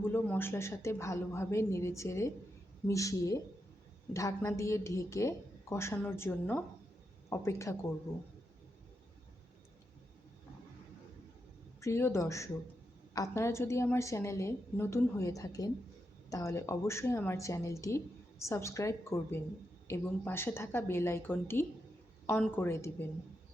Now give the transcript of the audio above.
গুলো মশলার সাথে ভালোভাবে নেড়েচেড়ে মিশিয়ে ঢাকনা দিয়ে ঢেকে কষানোর জন্য অপেক্ষা করব। প্রিয় দর্শক, আপনারা যদি আমার চ্যানেলে নতুন হয়ে থাকেন তাহলে অবশ্যই আমার চ্যানেলটি সাবস্ক্রাইব করবেন এবং পাশে থাকা বেল আইকনটি অন করে দিবেন।